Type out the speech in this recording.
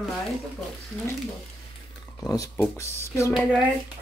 Mais eu boto, se não, não boto. Aos poucos. Porque o melhor é.